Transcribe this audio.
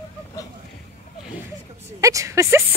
Right, what's this?